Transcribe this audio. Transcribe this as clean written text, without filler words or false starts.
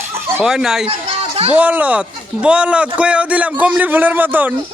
হয় নাই, বলত বলত কইও দিলাম কমলি ফুলের মতন।